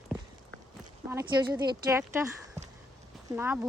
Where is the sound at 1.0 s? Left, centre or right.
Centre.